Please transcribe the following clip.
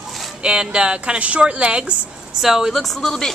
And kind of short legs, so he looks a little bit